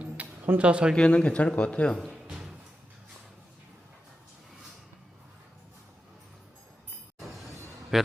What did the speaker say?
혼자 살기에는 괜찮을 것 같아요.